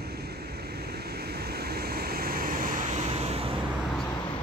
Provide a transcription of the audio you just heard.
(no speech)